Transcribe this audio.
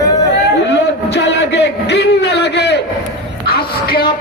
লজ্জা লাগে, ঘৃণা লাগে। আজকে।